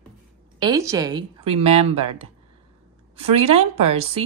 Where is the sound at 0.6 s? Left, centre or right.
Centre.